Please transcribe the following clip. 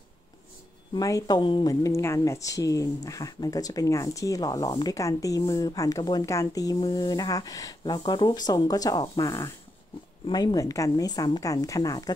ไม่ตรงเหมือนเป็นงาน machine นะคะ มันก็จะเป็นงานที่หล่อหลอมด้วยการตีมือผ่านกระบวนการตีมือนะคะ แล้วก็รูปทรงก็จะออกมา ไม่เหมือนกันไม่ซ้ำกันขนาดก็